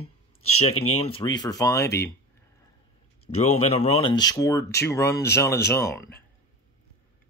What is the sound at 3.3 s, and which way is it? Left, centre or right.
Speech, left.